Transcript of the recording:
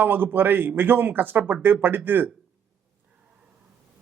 வகுப்பு வரை மிகவும் கஷ்டப்பட்டு படித்து.